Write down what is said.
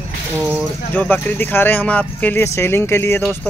और जो बकरी दिखा रहे हैं हम आपके लिए सेलिंग के लिए दोस्तों।